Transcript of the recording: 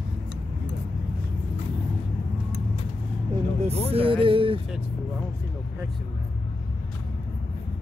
In the city. Tits, fool. I don't see no pecs in that.